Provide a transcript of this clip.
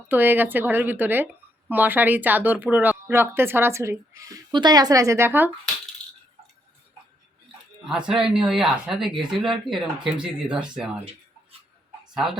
হয়ে গেছে ঘরের ভিতরে, মশারি চাদর পুরো রক্তে ছড়াছড়ি। কোথায় আশ্রয় দেখাও। আশ্রয় নিয়ে ওই আশ্রয়তে গেছিল আর কি, এরকম খেমসি দিয়ে ধরছে আমার শালটা।